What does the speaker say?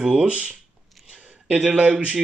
It allows you